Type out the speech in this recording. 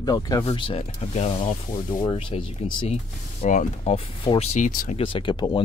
Belt covers that I've got on all four doors, as you can see, or on all four seats. I guess I could put one.